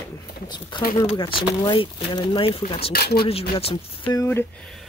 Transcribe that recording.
Got some cover, we got some light, we got a knife, we got some cordage, we got some food.